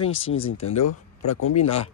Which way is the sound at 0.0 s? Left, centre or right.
Centre.